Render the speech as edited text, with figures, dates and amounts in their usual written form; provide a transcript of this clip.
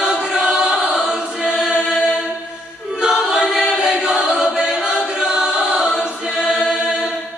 Grožđe, novo njeve golo belo grožđe.